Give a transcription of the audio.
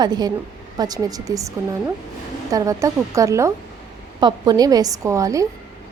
15 పచ్చిమిర్చి తీసుకున్నాను. తర్వాత కుక్కర్లో పప్పుని వేసుకోవాలి.